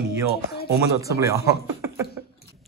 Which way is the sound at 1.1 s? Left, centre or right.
Centre.